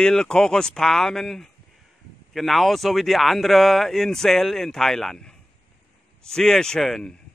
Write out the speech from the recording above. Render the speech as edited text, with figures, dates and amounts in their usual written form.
Viele Kokospalmen, genauso wie die andere Insel in Thailand. Sehr schön.